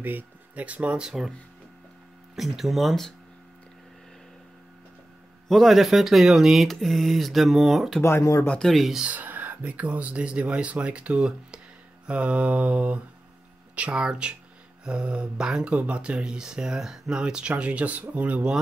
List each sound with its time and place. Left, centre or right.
0.0 s speech: right
1.0 s speech: centre
2.3 s speech: centre
5.5 s speech: centre
8.0 s speech: left
8.5 s speech: centre
9.0 s speech: right; by 17.2 s centre
17.2 s speech: centre